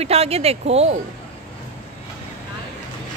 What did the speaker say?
बिठा के देखो।